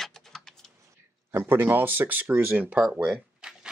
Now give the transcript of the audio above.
I'm putting all 6 screws in partway.